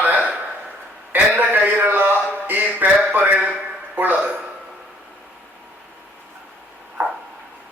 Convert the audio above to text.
എന്റെ കയ്യിലുള്ള ഈ പേപ്പറിൽ ഉള്ളത്.